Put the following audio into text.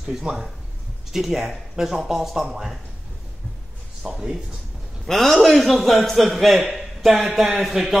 Excuse-moi, hein. Je dis rien, mais j'en pense pas moins. Ça blieft. Ah oui, Joseph, c'est vrai. Tintin, fréquent.